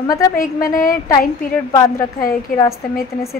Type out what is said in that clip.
मतलब एक मैंने टाइम पीरियड बांध रखा है कि रास्ते में इतने से।